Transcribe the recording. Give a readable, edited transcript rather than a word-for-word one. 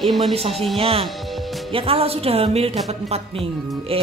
Imunisasinya ya kalau sudah hamil dapat 4 minggu.